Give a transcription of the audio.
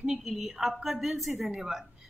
के लिए आपका दिल से धन्यवाद।